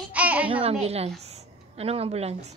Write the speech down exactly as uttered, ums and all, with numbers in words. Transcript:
Ay, Anong ambulance? Anong ambulance?